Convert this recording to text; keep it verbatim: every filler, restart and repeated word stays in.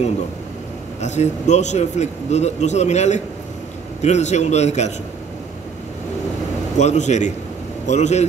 Segundos. Haces doce, doce abdominales, treinta segundos de descanso. Cuatro series. Cuatro series.